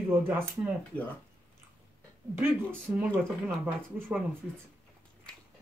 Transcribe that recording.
Or they are small. Yeah. Big or small you are talking about? Which one of it?